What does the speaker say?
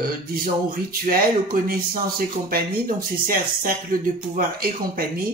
disons, au rituel, aux connaissances et compagnie. Donc c'est cercle de pouvoir et compagnie.